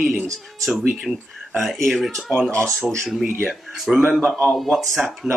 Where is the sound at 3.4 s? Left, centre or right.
Centre.